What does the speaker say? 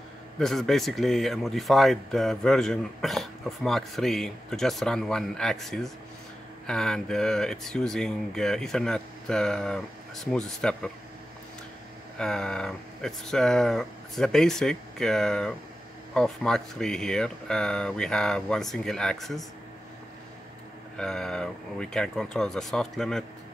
This is basically a modified version of Mach3 to just run one axis, and it's using Ethernet smooth stepper. It's the basic of Mach3 here. We have one single axis. We can control the soft limit.